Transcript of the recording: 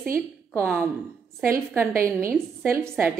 It calm. Self-contained means self-satisfied.